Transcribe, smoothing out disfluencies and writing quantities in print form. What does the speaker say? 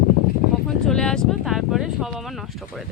কখন চলে আসবে, তারপরে সব আমার নষ্ট করে দেবে।